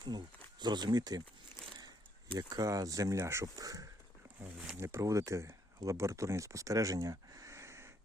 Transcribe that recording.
Ну, зрозуміти, яка земля, щоб не проводити лабораторні спостереження.